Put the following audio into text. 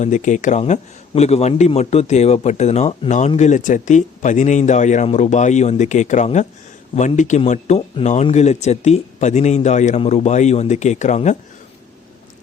வந்து கேட்குறாங்க. உங்களுக்கு வண்டி மட்டும் தேவைப்பட்டதுன்னா 4,15,000 ரூபாய் வந்து கேட்குறாங்க. வண்டிக்கு மட்டும் 4,15,000 ரூபாய் வந்து கேட்குறாங்க.